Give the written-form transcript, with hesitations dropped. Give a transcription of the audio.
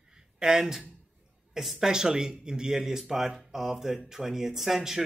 And especially in the earliest part of the 20th century.